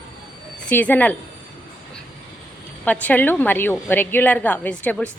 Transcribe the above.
Seasonal పచ్చళ్ళు మరియు రెగ్యులర్గా వెజిటేబుల్స్.